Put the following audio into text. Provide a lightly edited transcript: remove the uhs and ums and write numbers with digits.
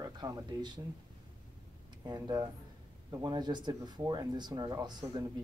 Accommodation. And the one I just did before and this one are also going to be